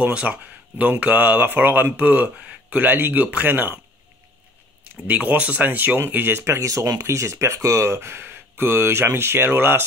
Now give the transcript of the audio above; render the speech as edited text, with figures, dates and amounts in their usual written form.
Comme ça. Donc, va falloir un peu que la Ligue prenne des grosses sanctions et j'espère qu'ils seront pris. J'espère que Jean-Michel Aulas.